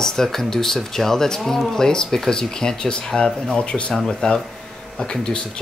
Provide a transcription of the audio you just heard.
The conducive gel that's being placed, because you can't just have an ultrasound without a conducive gel.